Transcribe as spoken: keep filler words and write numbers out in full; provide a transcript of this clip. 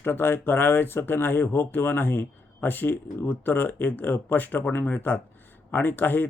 करावायचं की नाही, हो किंवा नाही, अशी उत्तरं एक स्पष्टपणे मिळतात. आणि काही.